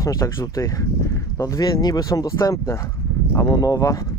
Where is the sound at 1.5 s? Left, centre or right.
Left.